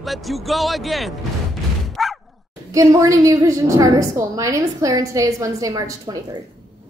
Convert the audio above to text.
Let you go again. Good morning, New Vision Charter School. My name is Claire, and today is Wednesday, March 23rd.